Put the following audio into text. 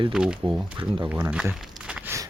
도 오고 그런다고 하는데.